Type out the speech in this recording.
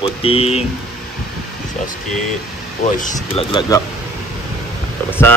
Coating. Besar sikit. Woish, gelap gelap gelap. Tak besar.